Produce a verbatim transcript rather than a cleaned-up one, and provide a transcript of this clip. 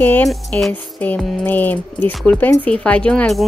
Que este, me disculpen si fallo en algún